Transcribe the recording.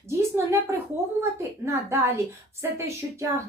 Дійсно, не приховувати надалі все те, що тягне.